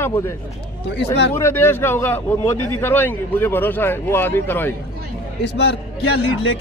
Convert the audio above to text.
हो जाएगा। तो इस बार पूरे देश का होगा, वो मोदी जी करवाएंगे, मुझे भरोसा है वो आदमी करवाएंगे। इस बार क्या लीड लेके?